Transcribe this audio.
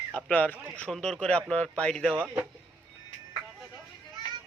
আপনার খুব সুন্দর করে আপনার পাইরি দেওয়া।